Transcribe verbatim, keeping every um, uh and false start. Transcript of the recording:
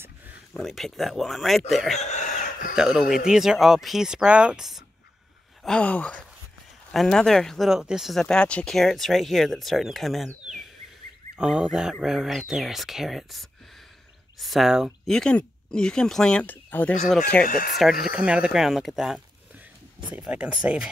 Let me pick that while I'm right there. Pick that little weed. These are all pea sprouts. Oh, another little, this is a batch of carrots right here that's starting to come in. All that row right there is carrots. So you can, you can plant. Oh, there's a little carrot that started to come out of the ground. Look at that. Let's see if I can save